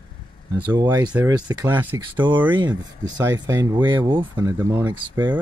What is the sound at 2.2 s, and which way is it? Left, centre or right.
Speech, centre.